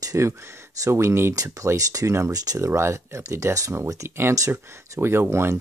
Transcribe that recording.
2. So we need to place two numbers to the right of the decimal with the answer. So we go 1,